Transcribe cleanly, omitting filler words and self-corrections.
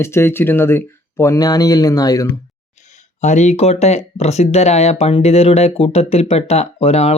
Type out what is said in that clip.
നിശ്ചയിച്ചിരുന്നത് പൊന്നാനിയിൽ നിന്നായിരുന്നു. അരീക്കോട്ടെ പ്രസിദ്ധരായ പണ്ഡിതരുടെ കൂട്ടത്തിൽപ്പെട്ട ഒരാളായിരുന്നു.